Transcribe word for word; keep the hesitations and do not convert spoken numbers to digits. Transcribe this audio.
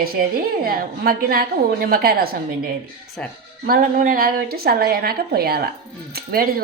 వేసేది మగ్గినాక నిమ్మకాయ రసం పిండేది. సరే. మళ్ళీ నూనె కాగబెట్టి చల్లగైనాక పోయాల వేడి.